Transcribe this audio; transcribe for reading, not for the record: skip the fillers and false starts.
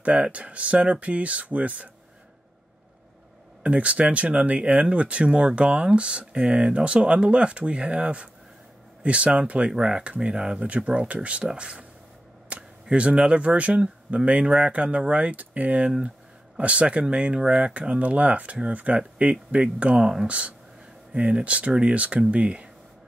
That centerpiece with an extension on the end with two more gongs, and also on the left we have a soundplate rack made out of the Gibraltar stuff. Here's another version, the main rack on the right and a second main rack on the left. Here I've got 8 big gongs, and it's sturdy as can be.